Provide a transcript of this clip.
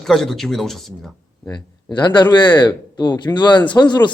아직까지도 기분이 너무 좋습니다. 네. 이제 한 달 후에 또 김두한 선수로서.